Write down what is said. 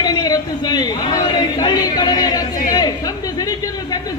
கடனை ரத்து செய். மாணவரின் கல்வி கடனை ரத்து செய். சந்து சிரிக்கிறது, சந்து.